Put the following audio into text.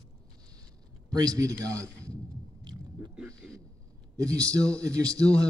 Praise be to God. If you still have